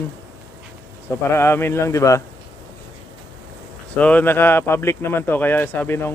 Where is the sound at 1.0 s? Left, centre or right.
Centre.